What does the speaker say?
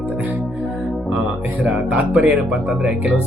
ಇದರ ತಾತ್ಪರ್ಯ ಏನಪ್ಪ ಅಂತಂದರೆ, ಕೆಲವು.